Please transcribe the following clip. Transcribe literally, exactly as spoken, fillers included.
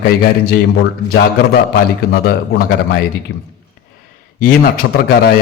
കൈകാര്യം ചെയ്യുമ്പോൾ ജാഗ്രത പാലിക്കുന്നത് ഗുണകരമായിരിക്കും. ഈ നക്ഷത്രക്കാരായ.